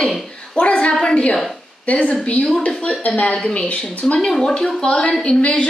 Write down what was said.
What has happened here? There is a beautiful amalgamation. So Manyu, what you call an invasion?